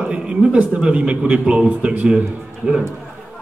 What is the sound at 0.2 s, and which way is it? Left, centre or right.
A man's voice, right.